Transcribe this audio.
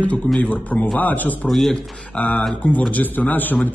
Cum ei vor promova acest proiect, cum vor gestiona și așa mai.